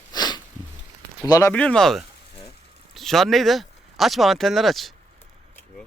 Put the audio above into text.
Kullanabiliyor musun abi? Şu an neydi? Açma antenleri aç.